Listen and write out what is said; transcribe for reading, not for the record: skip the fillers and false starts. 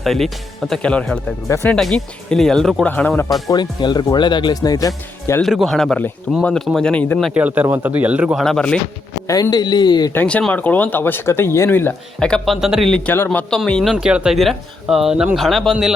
ಇಲ್ಲಿ ಅಂತ ಕೆಲವರು ಹೇಳ್ತಾ ಇದ್ರು. ಡೆಫಿನೆಟಾಗಿ ಇಲ್ಲಿ ಎಲ್ಲರೂ ಕೂಡ ಹಣವನ್ನು ಪಡ್ಕೊಳ್ಳಿ, ಎಲ್ರಿಗೂ ಒಳ್ಳೇದಾಗಲಿ ಸ್ನೇಹಿತರೆ, ಎಲ್ರಿಗೂ ಹಣ ಬರಲಿ. ತುಂಬ ಅಂದರೆ ತುಂಬ ಜನ ಇದನ್ನು ಕೇಳ್ತಾ ಇರುವಂಥದ್ದು, ಎಲ್ರಿಗೂ ಹಣ ಬರಲಿ. ಆ್ಯಂಡ್ ಇಲ್ಲಿ ಟೆನ್ಷನ್ ಮಾಡ್ಕೊಳ್ಳುವಂಥ ಅವಶ್ಯಕತೆ ಏನೂ ಇಲ್ಲ. ಯಾಕಪ್ಪ ಅಂತಂದರೆ ಇಲ್ಲಿ ಕೆಲವರು ಮತ್ತೊಮ್ಮೆ ಇನ್ನೊಂದು ಕೇಳ್ತಾ ಇದ್ದೀರಾ, ನಮ್ಗೆ ಹಣ ಬಂದಿಲ್ಲ.